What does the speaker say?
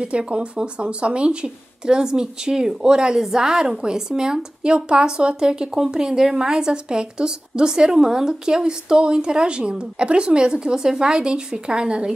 De ter como função somente transmitir, oralizar um conhecimento, e eu passo a ter que compreender mais aspectos do ser humano que eu estou interagindo. É por isso mesmo que você vai identificar na